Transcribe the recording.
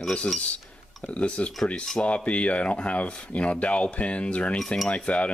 This is pretty sloppy. I don't have, you know, dowel pins or anything like that.